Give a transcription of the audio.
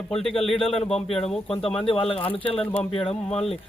Political లీడర్లను పంపించడము, కొంతమంది వాళ్ళ అనుచరులను పంపించడం, మమ్మల్ని.